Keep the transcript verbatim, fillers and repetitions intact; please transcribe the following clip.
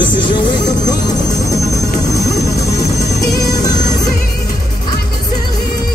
This is your wake-up call.